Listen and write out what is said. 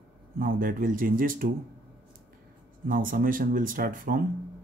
Now that will changes to, now summation will start from